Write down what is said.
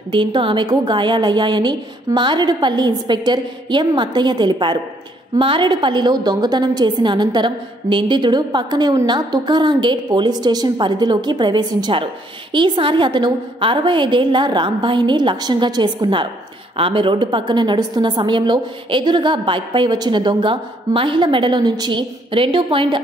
దీంతో ఆమెకు గాయాలయ్యాయని Marredpally inspector M Mattayya తెలిపారు. మారేడుపల్లిలో దొంగతనం చేసిన అనంతరం నిందితుడు పక్కనే ఉన్న తుకారాం gate police station పరిధిలోకి ప్రవేశించారు. ఈసారి అతను 65 ఏళ్ల రాంబాయిని లక్ష్యంగా చేసుకున్నారు. ఆమె రోడ్డు పక్కన నడుస్తున్న సమయంలో ఎదురుగా బైక్పై వచ్చిన దొంగ మహిళ మెడలో నుంచి 2.